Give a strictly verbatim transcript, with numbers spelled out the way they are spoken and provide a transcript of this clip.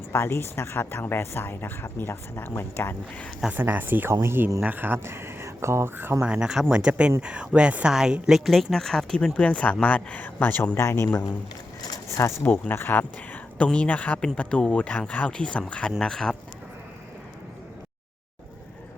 ปารีสนะครับทางแวร์ซายน์นะครับ มีลักษณะเหมือนกัน ลักษณะสีของหินนะครับ ก็เข้ามานะครับ เหมือนจะเป็นแวร์ซายน์เล็กๆนะครับ ที่เพื่อนๆสามารถมาชมได้ในเมือง ซาสบุกนะครับ ตรงนี้นะครับเป็นประตูทางเข้าที่สำคัญนะครับ